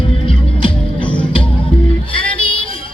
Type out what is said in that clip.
อาลาดิน